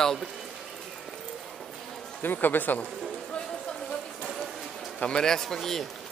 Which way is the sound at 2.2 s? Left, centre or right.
Left.